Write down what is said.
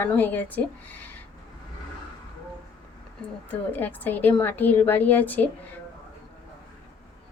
হয়ে গেছে। তো এক সাইডে মাটির বাড়ি আছে।